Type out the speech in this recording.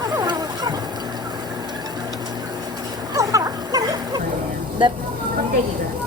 넵. 껍데기가.